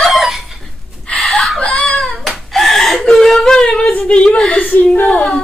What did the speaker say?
やばい、マジで今の死んだ。